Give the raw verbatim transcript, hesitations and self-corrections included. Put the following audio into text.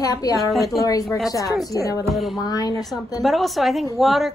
Happy hour with Lori's Workshops, you know, with a little wine or something. But also, I think water.